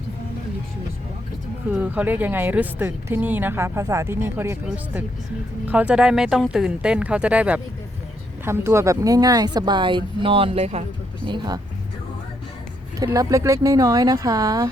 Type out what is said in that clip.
คือเขาเรียกยังไง rustig ที่นี่นะคะ ภาษาที่นี่เขาเรียก rustig เขาจะได้ไม่ต้องตื่นเต้น เขาจะได้แบบทำตัวแบบง่าย ๆ สบายนอนเลยค่ะ นี่ค่ะ เคล็ดลับเล็ก ๆ น้อยๆนะคะ